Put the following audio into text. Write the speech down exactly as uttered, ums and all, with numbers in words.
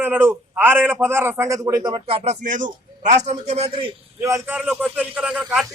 అన్నాడు. ఆరేళ్ల పదహారుల సంగతి కూడా ఇంతవరకు అడ్రస్ లేదు. రాష్ట్ర ముఖ్యమంత్రి, మేము అధికారంలోకి వస్తే వికలాంగులకు.